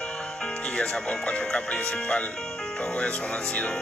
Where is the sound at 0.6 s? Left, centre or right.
Centre.